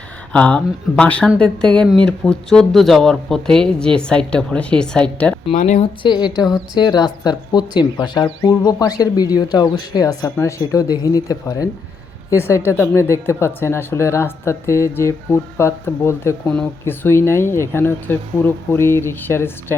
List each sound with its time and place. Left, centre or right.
0.3 s speech: centre
5.5 s speech: left; by 19.7 s centre